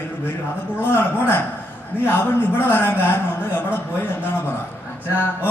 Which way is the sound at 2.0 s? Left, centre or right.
Left.